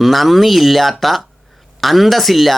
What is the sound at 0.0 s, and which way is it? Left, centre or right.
Speech, centre.